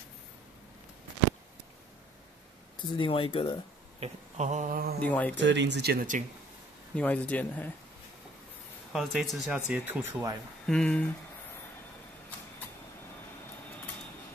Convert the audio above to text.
这是另外一个的。哦，另外一个，这是另一支箭的箭，另外一支箭的，嘿。哦，这一支是要直接吐出来的。嗯。